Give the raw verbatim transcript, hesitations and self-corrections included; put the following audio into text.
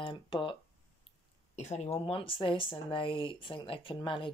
Um, but if anyone wants this and they think they can manage